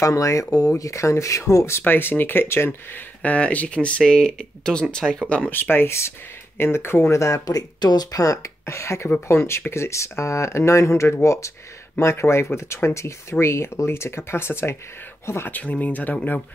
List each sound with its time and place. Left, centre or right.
0.0 s speech: left
0.7 s speech: left
1.8 s speech: left
3.2 s speech: left
5.5 s speech: left
7.1 s speech: left
8.1 s speech: left
9.3 s speech: left
15.5 s speech: left